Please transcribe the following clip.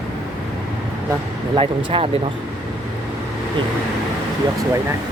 นะเหมือนลายธงชาติเลยเนาะ นี่ สีออกสวยนะ